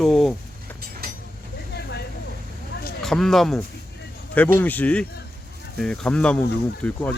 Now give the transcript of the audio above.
또 감나무, 대봉시 감나무 묘목도 있고 아주.